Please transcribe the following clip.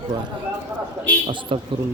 আকবার, আস্তাগফিরুল্লাহ।